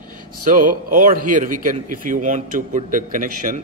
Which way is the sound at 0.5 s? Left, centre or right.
Right.